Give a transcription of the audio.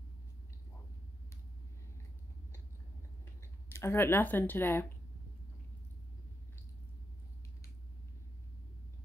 I got nothing today.